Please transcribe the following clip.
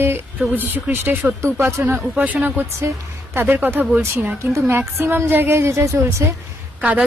প্রভু যীশু খ্রিস্টের সত্য উপাসনা করছে তাদের কথা বলছি না, কিন্তু ম্যাক্সিমাম জায়গায় যেটা চলছে কাদা।